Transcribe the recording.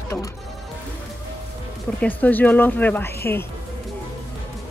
Porque estos yo los rebajé.